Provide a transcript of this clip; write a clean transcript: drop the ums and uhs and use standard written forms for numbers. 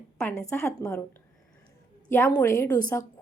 पाण्याचा हात मारून. यामुळे डोसा.